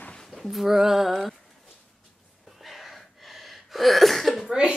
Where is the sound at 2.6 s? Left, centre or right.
Centre.